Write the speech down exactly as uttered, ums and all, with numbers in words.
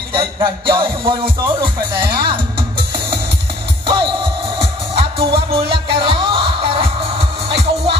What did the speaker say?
Vậy rồi, trời, em quên con số luôn rồi nè. Thôi. Aku wa bula kara. Mày câu qua.